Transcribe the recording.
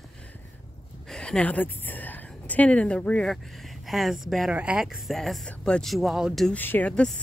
Now, the tenant in the rear has better access, but you all do share the